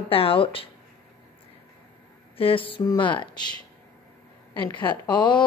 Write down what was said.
About this much and cut all